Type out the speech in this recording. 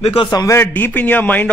Because somewhere deep in your mind